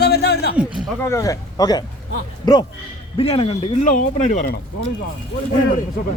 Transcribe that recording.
Okay, bro, biryani കണ്ട് ഉള്ള open ആയിട്ട് പറയണം.